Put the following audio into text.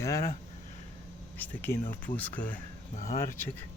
Ось такий навпусковий нагарчик.